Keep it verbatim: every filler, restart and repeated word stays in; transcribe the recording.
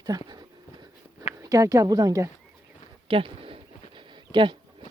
Gel gel buradan gel. Gel. Gel.